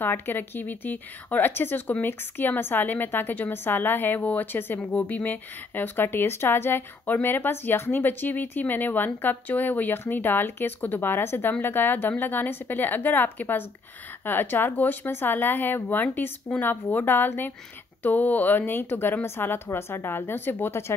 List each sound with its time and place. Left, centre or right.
0.0 s speech: left